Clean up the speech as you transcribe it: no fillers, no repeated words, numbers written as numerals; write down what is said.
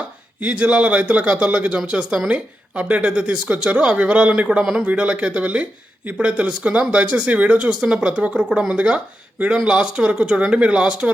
ఈ జిల్లాల రైతుల ఖాతాల్లోకి జమ చేస్తామని అప్డేట్ అయితే తీసుకొచ్చారు. ఆ వివరాలన్నీ కూడా మనం వీడియోలోకి అయితే వెళ్ళి ఇప్పుడే తెలుసుకుందాం. దయచేసి ఈ వీడియో చూస్తున్న ప్రతి ఒక్కరు కూడా ముందుగా వీడియోని లాస్ట్ వరకు చూడండి. మీరు లాస్ట్ వరకు